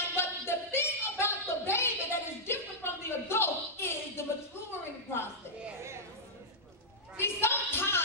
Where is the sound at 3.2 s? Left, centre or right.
Left.